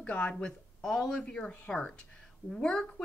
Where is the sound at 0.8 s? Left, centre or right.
Centre.